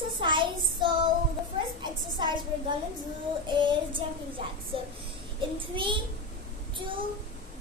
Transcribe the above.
Exercise. So the first exercise we're gonna do is jumping jacks. So in 3, 2,